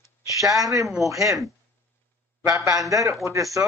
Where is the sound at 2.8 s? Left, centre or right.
Right.